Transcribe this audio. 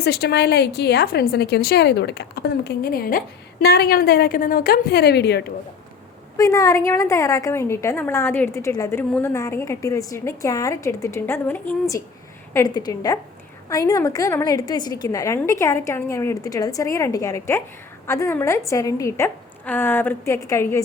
ഇഷ്ടമായ ലൈക്ക് ചെയ്യുക, ഫ്രണ്ട്സിനൊക്കെ ഒന്ന് ഷെയർ ചെയ്ത് കൊടുക്കുക. അപ്പോൾ നമുക്ക് എങ്ങനെയാണ് നാരങ്ങ വെള്ളം തയ്യാറാക്കുന്നത് നോക്കാം. നേരെ വീഡിയോട്ട് പോകാം. അപ്പോൾ ഈ നാരങ്ങ വെള്ളം തയ്യാറാക്കാൻ വേണ്ടിയിട്ട് നമ്മൾ ആദ്യം എടുത്തിട്ടുള്ളത് ഒരു 3 നാരങ്ങ കട്ട് ചെയ്ത് വെച്ചിട്ടുണ്ട്, ക്യാരറ്റ് എടുത്തിട്ടുണ്ട്, അതുപോലെ ഇഞ്ചി എടുത്തിട്ടുണ്ട്. അതിന് നമ്മൾ എടുത്തു വെച്ചിരിക്കുന്ന 2 ക്യാരറ്റാണ് ഞാനിവിടെ എടുത്തിട്ടുള്ളത്, ചെറിയ 2 ക്യാരറ്റ്. അത് നമ്മൾ ചിരണ്ടിയിട്ട് വൃത്തിയാക്കി കഴുകി.